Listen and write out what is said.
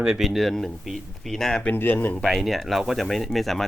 ไปเป็นเดือนหนึ่งปีหน้าเป็นเดือนหนึ่งไปเนี่ยเราก็จะไม่สามารถ